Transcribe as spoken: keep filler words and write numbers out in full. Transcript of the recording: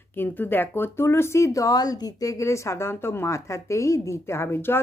কিন্তু দেখো, তুলসী দল দিতে গেলে সাধারণত মাথাতেই দিতে হবে।